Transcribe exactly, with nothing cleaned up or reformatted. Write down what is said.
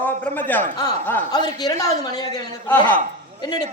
பிரம்மதேவன். ஆ, அவருக்கு இரண்டாவது மனைவியாக விளங்கக்கூடிய ஆஹா. என்னுடைய.